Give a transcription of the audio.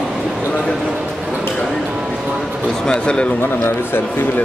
तो इसमें ऐसे ले लूँगा ना मैं, अभी सेल्फी भी ले।